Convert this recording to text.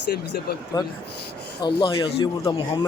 Sen bize bak. Bak Allah yazıyor burada, Muhammed.